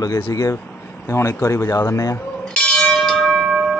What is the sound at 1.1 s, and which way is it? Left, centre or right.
Speech, left.